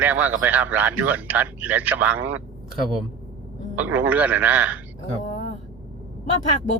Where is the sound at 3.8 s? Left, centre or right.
Centre.